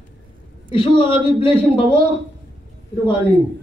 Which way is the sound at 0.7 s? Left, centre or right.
Left.